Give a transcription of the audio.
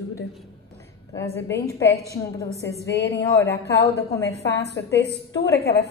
Trazer bem de pertinho pra vocês verem. Olha, a calda como é fácil, a textura que ela